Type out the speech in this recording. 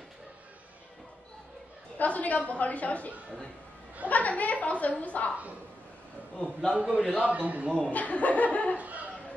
告诉你个不好的消息，我刚才没放手噻。哦，啷个的拉不动动哦。